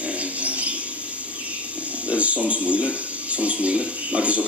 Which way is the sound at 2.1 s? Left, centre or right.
Right.